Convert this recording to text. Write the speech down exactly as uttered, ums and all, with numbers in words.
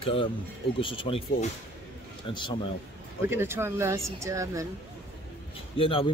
Um, August the twenty-fourth, and somehow we're going to try and learn some German. Yeah, no, we.